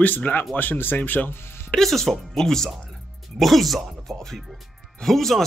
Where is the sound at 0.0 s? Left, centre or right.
Left.